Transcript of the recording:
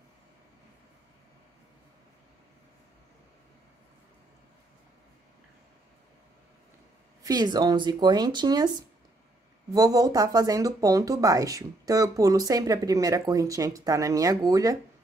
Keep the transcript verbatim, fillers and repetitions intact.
Fiz onze correntinhas, vou voltar fazendo ponto baixo. Então, eu pulo sempre a primeira correntinha que tá na minha agulha.